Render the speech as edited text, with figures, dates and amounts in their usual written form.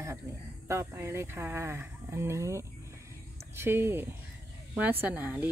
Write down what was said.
หัดเลี้ยงต่อไปเลยค่ะ อันนี้ ชื่อ วาสนาดี